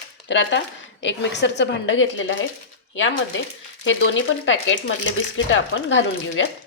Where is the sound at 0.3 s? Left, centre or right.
Left.